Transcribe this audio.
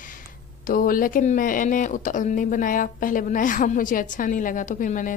तो लेकिन मैंने नहीं बनाया, पहले बनाया मुझे अच्छा नहीं लगा, तो फिर मैंने।